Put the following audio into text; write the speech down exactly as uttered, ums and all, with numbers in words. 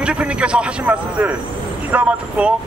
대표님께서 하신 말씀들 귀담아 듣고.